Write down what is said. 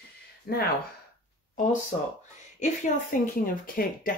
Now, also, if you're thinking of cake